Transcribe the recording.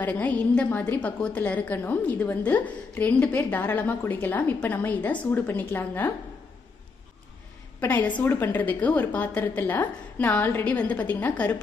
பாருங்க, இந்த மாதிரி பக்குவத்தில் இருக்கணும். இது வந்து 2 பேர் தாராளமாக குடிக்கலாம். இப்போ நம்ம இதை சூடு பண்ணிக்கலாங்க. இப்போ நான் இதை சூடு பண்ணுறதுக்கு ஒரு பாத்திரத்தில் நான் ஆல்ரெடி வந்து பார்த்திங்கன்னா கருப்பு